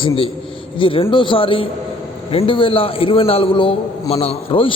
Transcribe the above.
ఇది రెండోసారి 2024లో మన రోహిత్.